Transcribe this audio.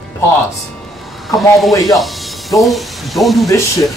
Pause. Come all the way up. Don't do this shit.